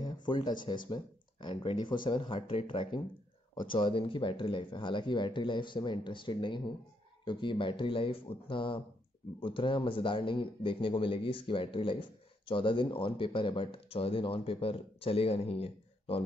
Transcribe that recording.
है, full touch है इसमें and 24/7 heart rate tracking और 14 दिन की बैटरी लाइफ है। हालांकि बैटरी लाइफ से मैं इंटरेस्टेड नहीं हूँ क्योंकि बैटरी लाइफ उतना मज़ेदार नहीं देखने को मिलेगी इसकी बैटरी लाइफ। 14 दिन ऑन पेपर है, बट 14 दिन ऑन पेपर चलेगा नहीं ये।